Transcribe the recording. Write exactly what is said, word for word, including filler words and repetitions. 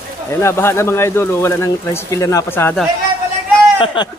Ayan na, baha na mga idol. Oh. Wala nang tricycle na napasada.